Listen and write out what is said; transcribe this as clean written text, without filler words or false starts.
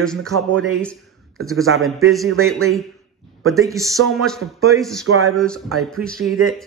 In a couple of days. That's because I've been busy lately. But thank you so much for 30 subscribers. I appreciate it.